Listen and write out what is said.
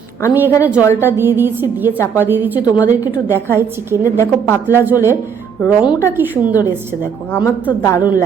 আমি এখানে জলটা দিয়ে দিয়েছি, দিয়ে চাপা দিয়ে দিয়েছি। তোমাদেরকে একটু দেখাই চিকেনের, দেখো পাতলা ঝোলের রংটা কি সুন্দর এসছে, দেখো আমার তো দারুণ।